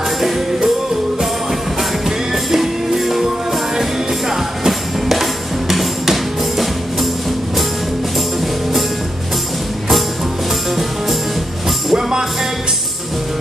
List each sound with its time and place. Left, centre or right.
2.0 s music: centre
4.3 s music: centre
11.9 s music: centre